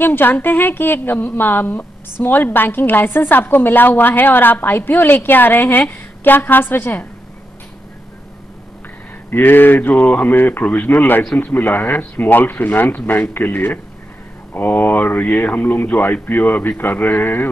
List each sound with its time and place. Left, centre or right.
0.0 s a woman's voice: left
9.3 s a woman's voice: left